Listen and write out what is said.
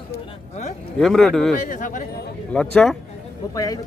ఏం రేటు ఇవి? 1,35,000.